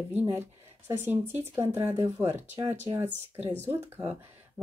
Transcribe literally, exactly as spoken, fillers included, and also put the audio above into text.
Vineri, să simțiți că, într-adevăr, ceea ce ați crezut că